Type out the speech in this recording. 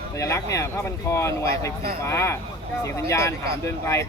สัญลักษณ์เนี่ยผ้าพันคอหน่วยสีฟ้า เสียงสัญญาณถามเดินไกล